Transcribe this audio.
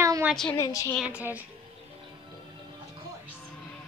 I'm watching Enchanted. Of course.